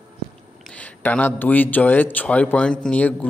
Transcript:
টানা 2 জয়ে 6 পয়েন্ট নিয়ে।